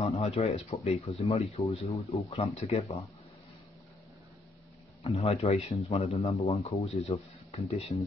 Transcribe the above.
Can't hydrate us properly because the molecules are all clumped together. And hydration is one of the number one causes of conditions.